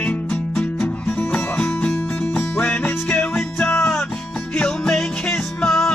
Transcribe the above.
When it's going dark, he'll make his mark.